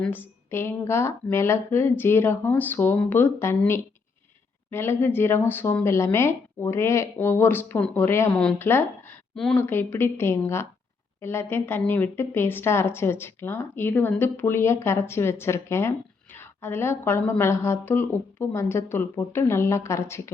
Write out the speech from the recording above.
தேங்காய், மிளகு, ஜீரகம், சோம்பு, தண்ணி. மிளகு, ஜீரகம், சோம்பு எல்லாமே ஒவ்வொரு ஸ்பூன் ஒரே அமௌண்ட்டில் 3 கைப்பிடி தேங்காய் எல்லாத்தையும் தண்ணி விட்டு பேஸ்ட்டாக அரைச்சி வச்சுக்கலாம். இது வந்து புளியை கரைச்சி வச்சுருக்கேன். அதில் குழம்பு மிளகாத்தூள், உப்பு, மஞ்சத்தூள் போட்டு நல்லா கரைச்சிக்கலாம்.